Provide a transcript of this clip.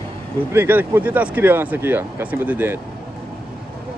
Os brinquedos aqui pro Dia das Crianças aqui, ó. Cacimba de dentro.